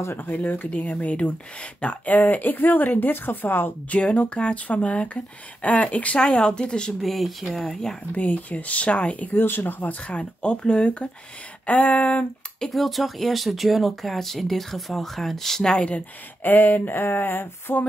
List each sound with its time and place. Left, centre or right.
0.2 s speech: left
4.0 s speech: left
6.1 s speech: centre
7.0 s speech: centre
8.1 s speech: left
9.4 s speech: left
10.0 s speech: left
11.6 s speech: left
12.5 s speech: centre
16.4 s speech: left